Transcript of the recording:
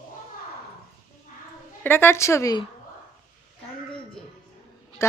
এটা কার ছবি? গান্ধীজি।